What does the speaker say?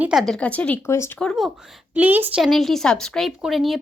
তাদের কাছে রিকোয়েস্ট করব, প্লিজ চ্যানেলটি সাবস্ক্রাইব করে নিয়ে।